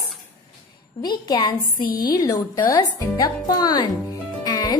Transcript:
We can see lotus in the pond and